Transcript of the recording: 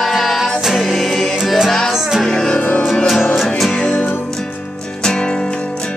I think that I still love you.